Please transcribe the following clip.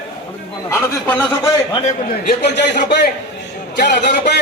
38 50 रुपये, 39 रुपये, 4000 रुपये.